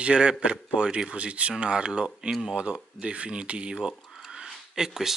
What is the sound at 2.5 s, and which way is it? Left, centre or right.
Speech, right.